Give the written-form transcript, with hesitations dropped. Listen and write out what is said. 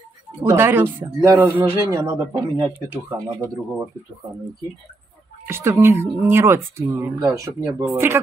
Ударился. Да, для размножения надо поменять петуха, надо другого петуха найти. Чтобы не родственники. Да, чтобы не было. Смотри, как.